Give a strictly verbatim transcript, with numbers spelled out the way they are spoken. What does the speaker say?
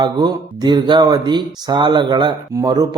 ಹಾಗೂ ದೀರ್ಘಾವಧಿ ಸಾಲಗಳ.